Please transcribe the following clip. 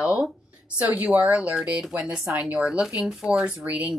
So you are alerted when the sign you're looking for's reading